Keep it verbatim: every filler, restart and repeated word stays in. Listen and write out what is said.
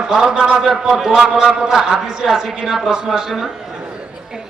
ফরজ নামাজের পর দোয়া করার কথা হাদিসে আছে কিনা প্রশ্ন আসে না?